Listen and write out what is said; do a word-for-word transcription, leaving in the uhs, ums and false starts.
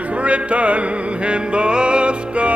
Written in the sky.